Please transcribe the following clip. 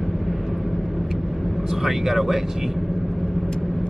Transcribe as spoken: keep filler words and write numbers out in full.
That's why you got a wedgie.